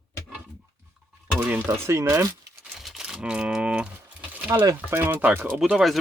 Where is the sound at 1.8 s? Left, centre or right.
Right.